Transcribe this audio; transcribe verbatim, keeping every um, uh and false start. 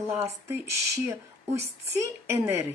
Класти ще ось ці енергії.